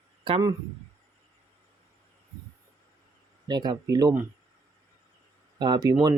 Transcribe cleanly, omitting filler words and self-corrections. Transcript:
คำนะครับพี่ลม พี่มน